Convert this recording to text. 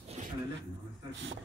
Channel 11 on the 13th.